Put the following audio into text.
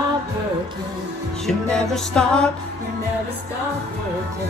Working. You never stop. You never stop working.